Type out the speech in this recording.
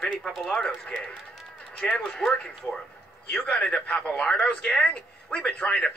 Vinnie Pappalardo's gang. Chan was working for him. You got into Pappalardo's gang? We've been trying to